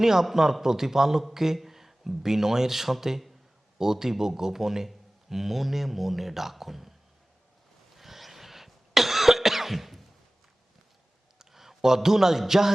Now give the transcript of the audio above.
আপনার প্রতিপালককে বিনয়ের সাথে অতীব গোপনে মনে মনে ডাকুন। অধুনাল।